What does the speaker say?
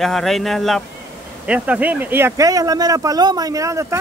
Esa reina es la... Esta sí, y aquella es la mera paloma, y mira dónde está.